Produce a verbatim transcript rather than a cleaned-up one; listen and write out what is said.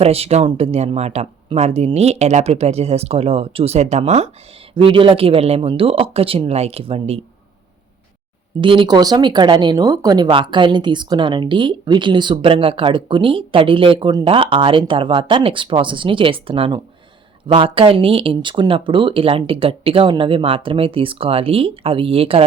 ఫ్రెష్గా ఉంటుంది అన్నమాట. మరి దీన్ని ఎలా ప్రిపేర్ చేసేసుకోవాలో చూసేద్దామా? వీడియోలోకి వెళ్ళే ముందు ఒక్క చిన్న లైక్ ఇవ్వండి. దీనికోసం ఇక్కడ నేను కొన్ని వాక్కాయల్ని తీసుకున్నానండి. వీటిని శుభ్రంగా కడుక్కుని తడి లేకుండా ఆరిన తర్వాత నెక్స్ట్ ప్రాసెస్ని చేస్తున్నాను. వాక్కాయల్ని ఎంచుకున్నప్పుడు ఇలాంటి గట్టిగా ఉన్నవి మాత్రమే తీసుకోవాలి. అవి ఏ కలర్.